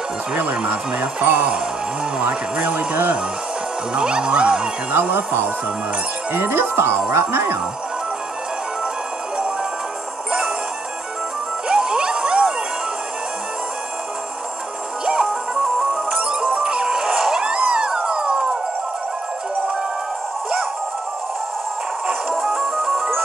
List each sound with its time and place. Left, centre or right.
0.9 s speech: right
3.9 s music: centre
5.0 s speech: right
11.7 s a sound: centre
15.0 s music: centre
22.3 s music: centre